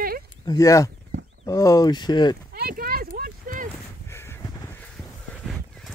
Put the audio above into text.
Yeah. Oh shit. Hey guys, watch this.